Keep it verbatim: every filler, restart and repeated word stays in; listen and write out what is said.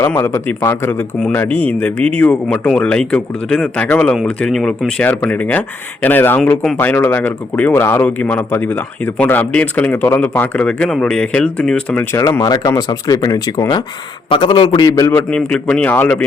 அதை பற்றி பார்க்குறதுக்கு முன்னாடி இந்த வீடியோவுக்கு மட்டும் ஒரு லைக்கை கொடுத்துட்டு இந்த தகவலை உங்களுக்கு தெரிஞ்சவங்களுக்கும் ஷேர் பண்ணிவிடுங்க. ஏன்னா இது அவங்களுக்கும் பயனுள்ளதாக இருக்கக்கூடிய ஒரு ஆரோக்கியமான பதிவு தான். இது போன்ற அப்டேட்ஸ்களை நீங்கள் தொடர்ந்து பார்க்குறதுக்கு நம்மளுடைய ஹெல்த் நியூஸ் தமிழ் சேனலை மறக்காமல் சப்ஸ்கிரைப் பண்ணி வச்சுக்கோங்க. பக்கத்தில் இருக்கக்கூடிய பெல் பட்டனையும் கிளிக் பண்ணி ஆல் அப்படின்னு.